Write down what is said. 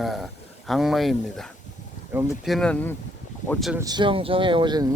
항로입니다. 요 밑에는 오천 수영장에 오신.